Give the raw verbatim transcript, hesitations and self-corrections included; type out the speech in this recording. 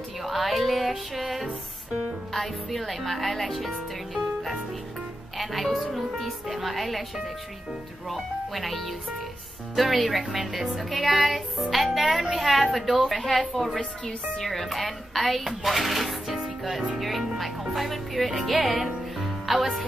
To your eyelashes. I feel like my eyelashes turned into plastic. And I also noticed that my eyelashes actually drop when I use this. Don't really recommend this, okay guys? And then we have a Dove Hair Fall Rescue Serum, and I bought this just because during my confinement period again, I was